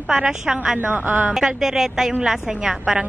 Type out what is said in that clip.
Para siyang kaldereta yung lasa niya. Parang